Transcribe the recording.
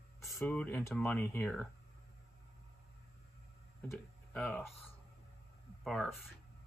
Food into money here. Ugh. Barf.